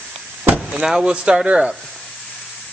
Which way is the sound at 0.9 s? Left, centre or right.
Centre.